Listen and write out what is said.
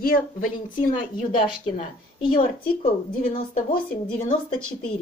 Валентина Юдашкина. Ее артикул 9894.